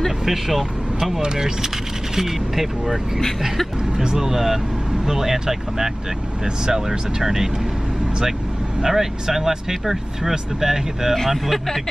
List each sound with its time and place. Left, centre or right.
0.2 s speech: centre
1.2 s speech: right
2.1 s speech: centre
4.2 s speech: centre
8.8 s speech: centre
11.2 s speech: centre